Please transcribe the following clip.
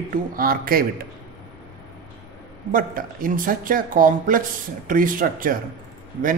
To archive it. But in such a complex tree structure, when